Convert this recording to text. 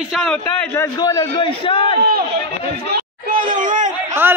Ishan होता है. Let's go, let's go Ishan.